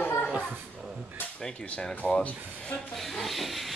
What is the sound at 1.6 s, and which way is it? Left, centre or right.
Speech, left.